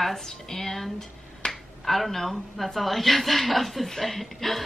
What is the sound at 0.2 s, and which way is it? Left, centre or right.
A woman's voice, centre.